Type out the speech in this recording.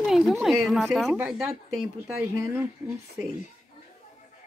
Vem, viu, mãe? Não sei se vai dar tempo, tá vendo? Não sei.